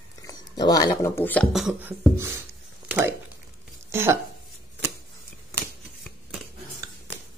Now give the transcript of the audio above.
Nawaan ako ng pusa. Hoy.